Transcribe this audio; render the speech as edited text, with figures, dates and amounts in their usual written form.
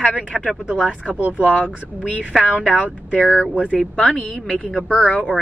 Haven't kept up with the last couple of vlogs. We found out there was a bunny making a burrow, or